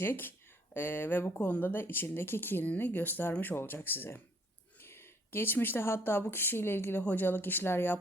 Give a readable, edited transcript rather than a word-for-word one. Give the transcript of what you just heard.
Ve bu konuda da içindeki kinini göstermiş olacak size. Geçmişte hatta bu kişiyle ilgili hocalık işler